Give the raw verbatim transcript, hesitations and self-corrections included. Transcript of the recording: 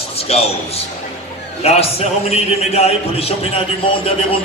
Sculls. La cérémonie des médailles pour les championnats du monde d'aviron.